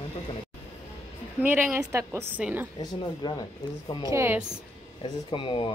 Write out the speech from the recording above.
Miren esta cocina. Eso no es granite, eso es como... ¿Qué es? Eso es como...